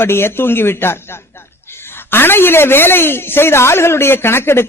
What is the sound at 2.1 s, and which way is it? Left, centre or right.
A man's voice, left.